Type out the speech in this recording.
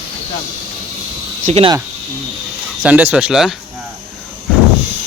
చికెనా? సండే స్పెషలా?